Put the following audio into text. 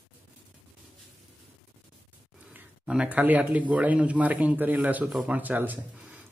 અને ખાલી આટલી ગોળાઈનું જ માર્કિંગ કરી લેશું તો પણ ચાલશે.